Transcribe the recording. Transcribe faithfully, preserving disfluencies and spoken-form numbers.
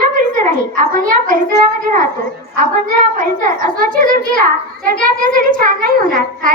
परिसर आहे. आपण या परिसरामध्ये राहतो. आपण जर हा परिसर अस्वच्छ जर केला तर ते आपल्यासाठी छान नाही होणार.